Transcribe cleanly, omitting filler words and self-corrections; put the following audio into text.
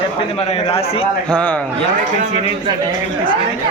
చెప్పింది మనం రాసి తీసుకుని సర్టిఫికెట్లు తీసుకుని.